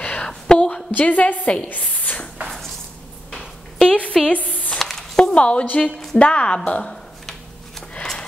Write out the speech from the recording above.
Por 16. E fiz o molde da aba.